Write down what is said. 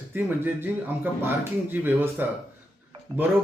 ती म्हणजे जी आमकां पार्किंग जी वेवस्था बरोबर.